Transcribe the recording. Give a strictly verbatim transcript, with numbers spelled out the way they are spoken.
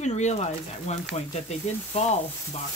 Even realized at one point that they did fall boxes.